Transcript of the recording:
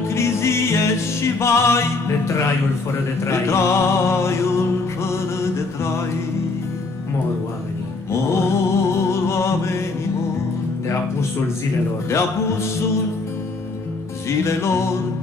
Ipocrizie și vai, de traiul fără de trai, de traiul fără de trai. Mor oamenii, mor oamenii, mor, de apusul zilelor, de apusul zilelor.